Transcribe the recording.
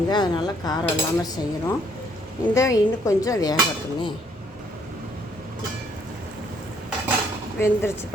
அதனால் காரம் இல்லாமல் செய்கிறோம். இந்த இன்னும் கொஞ்சம் வேகட்டுமே. வெந்துருச்சு.